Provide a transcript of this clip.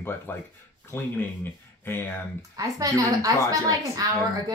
But like cleaning and I spent like an hour, a good